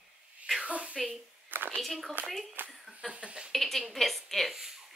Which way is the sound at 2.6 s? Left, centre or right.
Right.